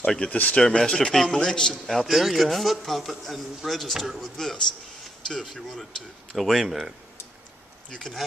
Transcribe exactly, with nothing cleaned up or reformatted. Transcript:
I get the Stairmaster people out there, yeah, you could foot pump it and register it with this, too, if you wanted to. Oh, wait a minute. You can have.